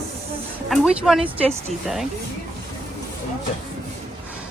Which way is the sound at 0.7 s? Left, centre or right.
Centre.